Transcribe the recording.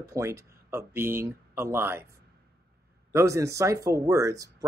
Point of being alive. Those insightful words.